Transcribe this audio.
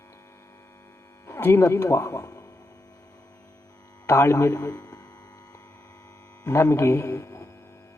ದೀನತ್ವ, ತಾಳ್ಮೆ ನಮಗೆ.